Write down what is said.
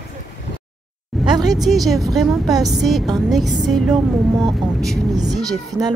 À vrai dire, j'ai vraiment passé un excellent moment en Tunisie. J'ai finalement